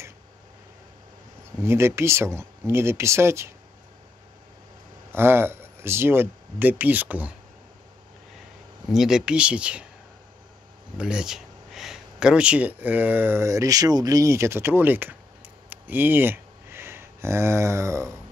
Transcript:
Не дописал, не дописать, а сделать дописку. Не дописить, блять. Короче, решил удлинить этот ролик и